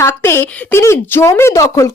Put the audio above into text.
থাকতে তিনি জমি দখল।